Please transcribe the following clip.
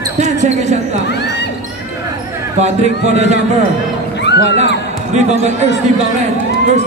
10-second shot clock. Patrick for the jumper. Wala. Rebound by Steve Lauren.